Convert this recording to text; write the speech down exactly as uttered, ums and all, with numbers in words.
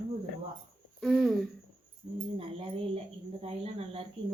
அறுபது ரூபா. ம். இது நல்லாவே இல்லை. இந்த காயெல்லாம் நல்லா இருக்கு. இந்த.